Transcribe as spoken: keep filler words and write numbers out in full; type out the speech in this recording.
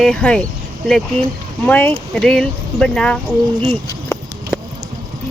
है, लेकिन मैं रील बनाऊंगी.